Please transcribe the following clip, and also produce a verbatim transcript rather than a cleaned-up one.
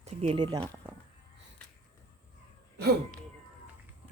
Sa gilid lang ako.